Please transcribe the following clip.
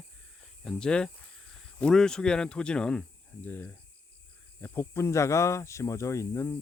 현재 오늘 소개하는 토지는 이제 복분자가 심어져 있는